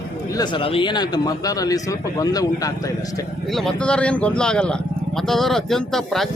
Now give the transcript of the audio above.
ಇಲ್ಲ ಸರ್, ಅದು ಏನಾಗುತ್ತೆ, ಮತದಾರರಲ್ಲಿ ಸ್ವಲ್ಪ ಗೊಂದಲ ಉಂಟಾಗ್ತಾ ಇದೆ ಅಷ್ಟೇ. ಇಲ್ಲ, ಮತದಾರರು ಏನು ಗೊಂದಲ ಆಗಲ್ಲ. ಮತದಾರರು ಅತ್ಯಂತ.